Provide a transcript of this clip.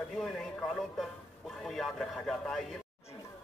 सदियों ही नहीं कालों तक उसको याद रखा जाता है। ये जी।